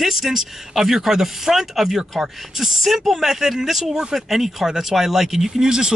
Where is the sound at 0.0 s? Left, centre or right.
Centre.